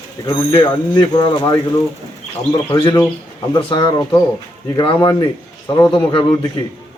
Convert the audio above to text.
ఇక్కడ ఉండే అన్ని కులాల నాయకులు, అందరు ప్రజలు, అందరి సహకారంతో ఈ గ్రామాన్ని సర్వతోముఖ అభివృద్ధికి.